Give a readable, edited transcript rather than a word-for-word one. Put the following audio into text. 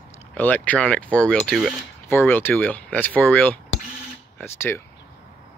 Electronic four-wheel, two-wheel. Four-wheel, two-wheel. That's four-wheel. That's two.